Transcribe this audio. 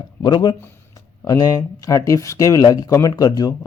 બરાબર? અને આ ટિપ્સ કેવી લાગી કમેન્ટ કરજો.